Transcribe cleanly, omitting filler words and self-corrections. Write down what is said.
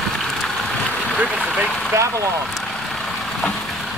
Rivers of ancient Babylon.